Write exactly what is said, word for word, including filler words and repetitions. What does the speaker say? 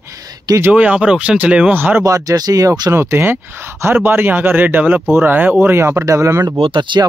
कि जो यहाँ पर ऑक्शन चले हुए हैं, हर बार जैसे ये ऑक्शन होते हैं हर बार यहाँ का रेट डेवलप हो रहा है और यहाँ पर डेवलपमेंट बहुत अच्छी है।